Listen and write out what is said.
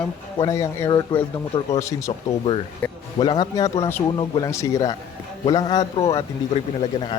Ko na yung error 12 ng motor ko since October. Walang ngatngat, walang sunog, walang sira. Walang AdPro at hindi ko rin pinalagyan ng